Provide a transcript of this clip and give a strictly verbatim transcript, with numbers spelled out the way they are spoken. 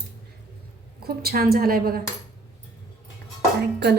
खूप छान झाला आहे बघा, काय कलर.